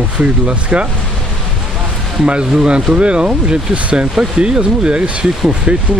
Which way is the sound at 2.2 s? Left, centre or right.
Right.